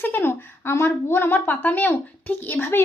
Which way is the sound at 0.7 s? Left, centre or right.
Left.